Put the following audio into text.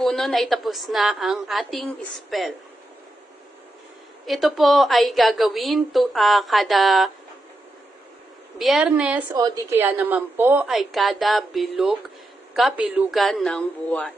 Nun ay tapos na ang ating spell. Ito po ay gagawin kada Biyernes o di kaya naman po ay kada bilog kabilugan ng buwan.